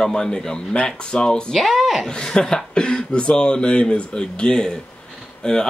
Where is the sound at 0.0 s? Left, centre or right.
Centre.